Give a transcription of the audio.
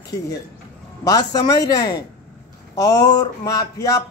रखी है, बात समझ रहे हैं। और माफिया।